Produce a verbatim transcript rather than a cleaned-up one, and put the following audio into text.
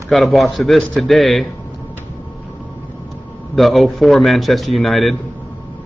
Got a box of this today. The oh four Manchester United.